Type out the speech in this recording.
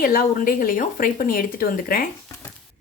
எல்லா உருண்டைகளையும் ஃப்ரை பண்ணி எடுத்துகிட்டு வந்துக்கிறேன்.